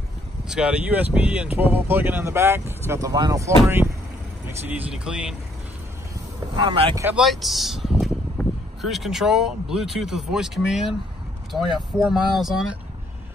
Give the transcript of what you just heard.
It's got a USB and 12-volt plug-in in the back. It's got the vinyl flooring, makes it easy to clean. Automatic headlights, cruise control, Bluetooth with voice command. It's only got 4 miles on it.